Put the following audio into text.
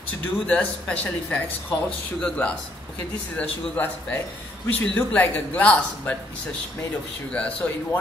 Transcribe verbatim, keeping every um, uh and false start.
To do the special effects called sugar glass. Okay, this is a sugar glass effect, which will look like a glass, but it's a made of sugar, so it won't.